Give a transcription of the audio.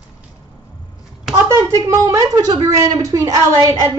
Authentic Moments, which will be random between LA and Edmonton.